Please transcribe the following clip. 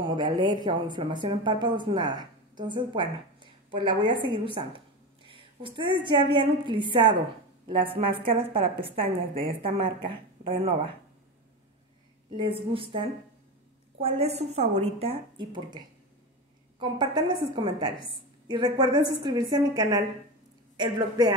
Como de alergia o inflamación en párpados, nada. Entonces, bueno, pues la voy a seguir usando. ¿Ustedes ya habían utilizado las máscaras para pestañas de esta marca, Renova? ¿Les gustan? ¿Cuál es su favorita y por qué? Compártanme sus comentarios. Y recuerden suscribirse a mi canal, el blog de